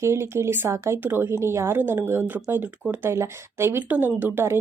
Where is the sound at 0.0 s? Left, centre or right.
Right.